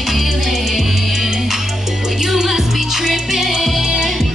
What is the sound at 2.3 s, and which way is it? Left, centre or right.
Music, centre.